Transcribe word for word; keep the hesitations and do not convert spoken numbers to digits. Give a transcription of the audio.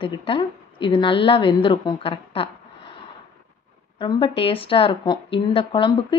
எடுத்துக்கிட்டால் இது நல்லா வெந்திருக்கும் கரெக்டாக. ரொம்ப டேஸ்ட்டாக இருக்கும் இந்த குழம்புக்கு.